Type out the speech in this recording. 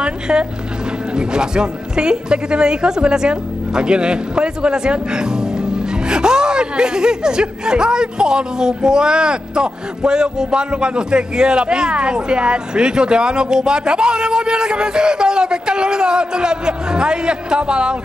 ¿Mi colación? Sí, lo que usted me dijo, su colación. ¿A quién es? ¿Cuál es su colación? ¡Ay, Pichu! ¡Ay, por supuesto! Puede ocuparlo cuando usted quiera, Pichu. Gracias. Pichu, te van a ocupar. ¡Pero pobre, mierda que me sirve para pescar la vida! Ahí está para.